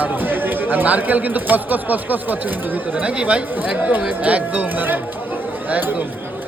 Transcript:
আর নারকেল কিন্তু কচকচ কচকচ করছে কিন্তু ভিতরে, নাকি ভাই? একদম একদম একদম দেখো, একদম।